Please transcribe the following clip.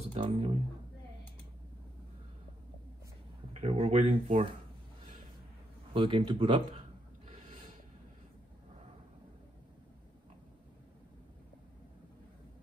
It down anyway. Okay, we're waiting for the game to boot up.